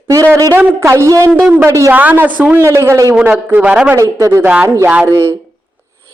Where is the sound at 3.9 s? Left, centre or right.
Right.